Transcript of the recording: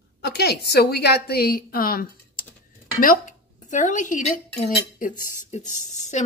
Okay, so we got the milk thoroughly heated, and it's